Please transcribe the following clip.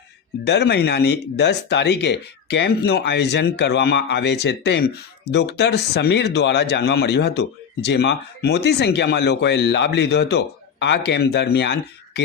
દર મહિનાની 10 તારીખે કેમ્પનું આયોજન કરવામાં આવે છે તેમ ડૉક્ટર સમીર દ્વારા જાણવા મળ્યું હતું, જેમાં મોટી સંખ્યામાં લોકોએ લાભ લીધો હતો. આ કેમ્પ દરમિયાન.